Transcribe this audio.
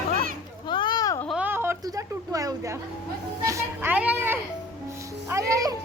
हो हो हो, तुझा टुटू आहे उद्या. I I I I.